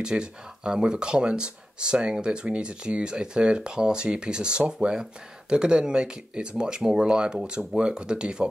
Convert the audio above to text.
With a comment saying that we needed to use a third-party piece of software that could then make it much more reliable to work with the default.